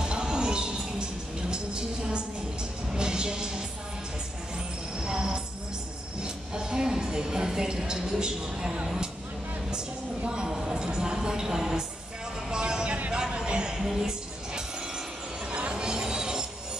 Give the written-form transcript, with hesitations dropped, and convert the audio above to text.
Operations continued until 2008, when a Gentek scientist by the name of Alex Mercer, apparently in a fit of delusional paranoia, stole a vial of the Blacklight virus and released it.